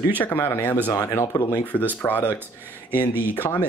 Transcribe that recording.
Do check them out on Amazon, and I'll put a link for this product in the comment